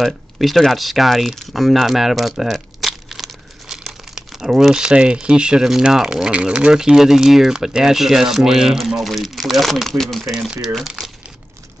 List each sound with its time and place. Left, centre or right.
0.0 s speech: centre
10.3 s speech: centre